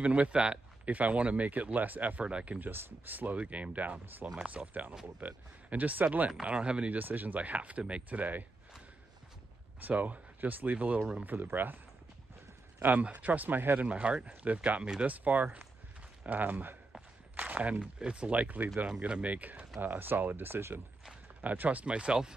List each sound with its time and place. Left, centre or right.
0.0 s speech: right
2.6 s speech: right
4.0 s speech: right
6.4 s speech: right
6.9 s speech: right
9.8 s speech: right
12.8 s speech: right
13.8 s speech: right
18.9 s speech: right
20.0 s speech: right
21.4 s speech: right